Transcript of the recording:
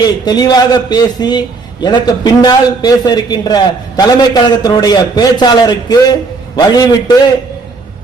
தெளிவாக பேசி எனக்கு பின்னால் பேச இருக்கின்ற தலைமை கழகத்தினுடைய பேச்சாளருக்கு வழிவிட்டு.